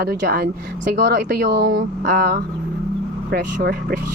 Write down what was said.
Dyan. Siguro ito yung pressure.